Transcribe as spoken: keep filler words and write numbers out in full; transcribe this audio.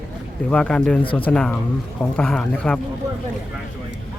หรือว่าการเดินสวนสนามของทหารนะครับ